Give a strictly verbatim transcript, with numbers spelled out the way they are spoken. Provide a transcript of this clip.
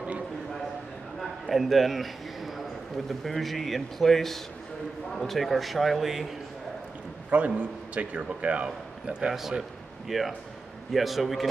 And then with the bougie in place, we'll take our Shiley. You can probably move, take your hook out at that point. Pass it. Yeah. Yeah, so we can